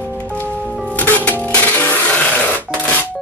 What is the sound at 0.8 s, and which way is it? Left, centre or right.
Music, centre.